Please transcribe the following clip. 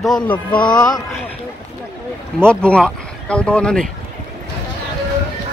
Dawn lova Mawtbungah kal dawn a ni.